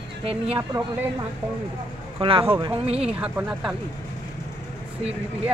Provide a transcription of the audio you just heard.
Tenía problemas con la joven. Con mi hija, con Natalie. Sí, vivía.